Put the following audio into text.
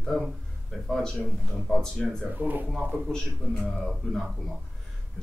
Le facem, dăm pacienți acolo, cum am făcut și până acum.